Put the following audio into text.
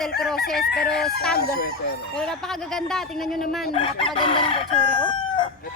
Crosses, pero stag. Sweater. Pero napakagaganda, tingnan nyo naman. Napakaganda ng kutsura, oh.